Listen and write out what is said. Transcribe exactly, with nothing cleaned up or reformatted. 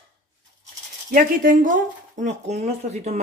Y aquí tengo unos, con unos trocitos más.